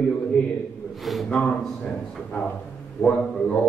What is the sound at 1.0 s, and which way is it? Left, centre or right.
Speech, centre.